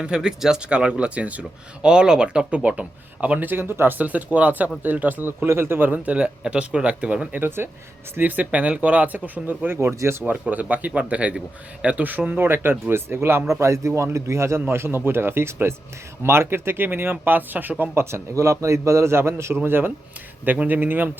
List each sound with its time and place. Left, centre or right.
0.0 s speech: centre
3.5 s speech: right; by 7.3 s centre
7.3 s speech: right
8.4 s speech: centre; by 9.9 s right
9.9 s a man's voice: right
10.4 s a man's voice: right
13.5 s speech: right
18.0 s a man's voice: right